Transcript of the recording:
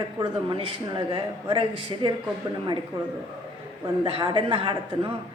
ಕುಡ್ದು ಮನುಷ್ಯನೊಳಗೆ ಹೊರಗೆ ಶರೀರಕ್ಕೊಬ್ಬನ ಮಾಡಿಕೊಳ್ಳೋದು. ಒಂದು ಹಾಡನ್ನು ಹಾಡ್ತನು.